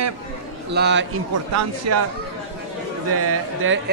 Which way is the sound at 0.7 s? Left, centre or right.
Right.